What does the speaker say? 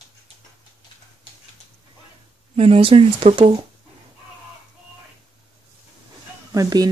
My nose ring is purple. My beanie.